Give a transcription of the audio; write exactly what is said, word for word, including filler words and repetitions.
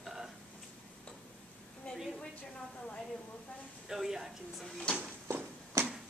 Uh, Maybe if we turn off the light, it'll look better. Oh yeah, can somebody?